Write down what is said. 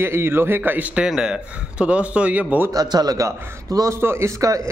ये लोहे का स्टैंड है। तो दोस्तों ये बहुत अच्छा लगा। तो दोस्तों इसका